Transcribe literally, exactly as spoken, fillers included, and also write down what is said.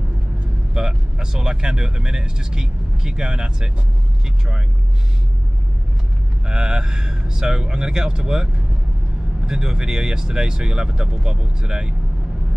But that's all I can do at the minute is just keep keep going at it, keep trying. Uh, so I'm gonna get off to work. I didn't do a video yesterday, so you'll have a double bubble today.